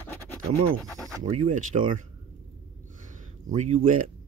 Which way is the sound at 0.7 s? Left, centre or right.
Centre.